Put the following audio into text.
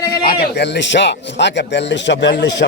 আগে 4200, আগে 4200, 4200।